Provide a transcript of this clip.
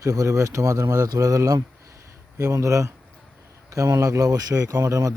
পরিবেশ তোমাদের মাঝে তুলে ধরলাম। প্রিয় বন্ধুরা, কেমন লাগলো অবশ্যই কমেন্টের মাধ্যমে।